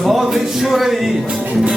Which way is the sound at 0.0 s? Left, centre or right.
Centre.